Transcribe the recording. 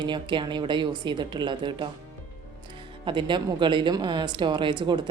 ഒക്കെയാണ് ഇവിടെ യൂസ് ചെയ്തിട്ടുള്ളത് കേട്ടോ. അതിന്റെ മുകളിലും സ്റ്റോറേജ്.